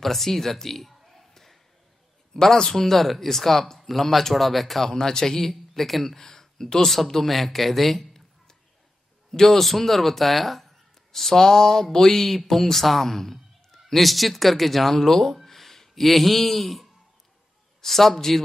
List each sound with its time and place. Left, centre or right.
0.0 s speech: centre
1.3 s a sound: centre
2.5 s speech: centre
2.8 s speech: centre
4.8 s speech: centre
6.1 s speech: centre
7.1 s a man's voice: centre
15.4 s a sound: centre
17.8 s speech: centre